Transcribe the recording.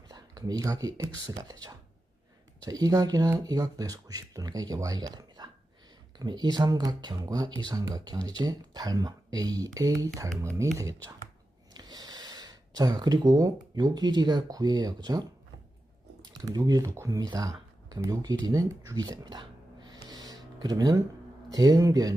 그럼 이 각이 x가 되죠. 자, 이 각이랑 이 각 더해서 90도니까 이게 y가 됩니다. 그러면 이 삼각형과 이 삼각형은 이제 닮음, AA 닮음이 되겠죠. 자, 그리고 요 길이가 9예요. 그죠? 그럼 요 길이도 9입니다. 그럼 요 길이는 6이 됩니다. 그러면 대응변.